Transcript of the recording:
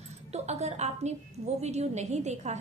तो अगर आपने वो वीडियो नहीं देखा है।